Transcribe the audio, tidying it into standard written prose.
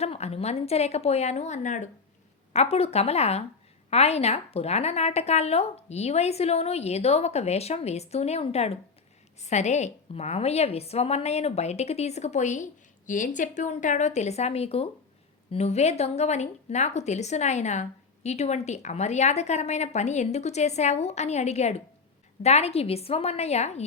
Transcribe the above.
అనుమానించలేకపోయాను అన్నాడు. అప్పుడు కమల, ఆయన పురాణ నాటకాల్లో ఈ వయసులోనూ ఏదో ఒక వేషం వేస్తూనే ఉంటాడు. సరే, మావయ్య విశ్వమన్నయ్యను బయటికి తీసుకుపోయి ఏం చెప్పి ఉంటాడో తెలుసా మీకు? నువ్వే దొంగవని నాకు తెలుసు నాయనా, ఇటువంటి అమర్యాదకరమైన పని ఎందుకు చేశావు అని అడిగాడు. దానికి విశ్వమన్నయ్య